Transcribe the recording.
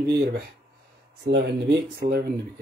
النبي يربح. صلوا على النبي، صلوا على النبي.